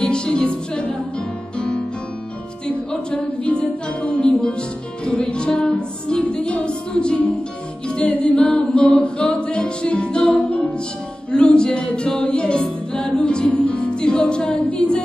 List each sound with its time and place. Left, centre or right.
0.0 s music: left
2.9 s music: left
5.0 s music: left
8.1 s a capella: left
8.4 s music: left
14.5 s a capella: left